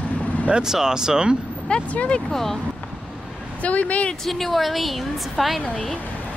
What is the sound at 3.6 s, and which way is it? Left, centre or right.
Speech, left.